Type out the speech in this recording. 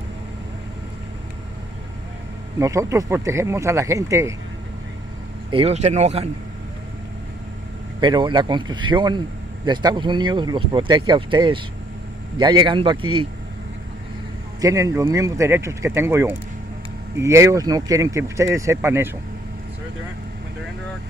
Nosotros protegemos a la gente. Ellos se enojan. Pero la Constitución de Estados Unidos los protege a ustedes. Ya llegando aquí, tienen los mismos derechos que tengo yo. Y ellos no quieren que ustedes sepan eso. Sir, when they're under our